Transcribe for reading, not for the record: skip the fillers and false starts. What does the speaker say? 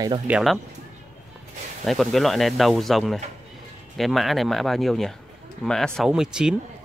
Thôi, đẹp lắm. Đấy, còn cái loại này đầu rồng này. Cái mã này mã bao nhiêu nhỉ? Mã 69.